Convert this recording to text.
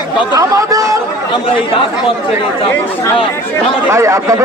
আমাদের আমরা এই রাজপথ ছেড়ে যাব না। ভাই, আপনাদের।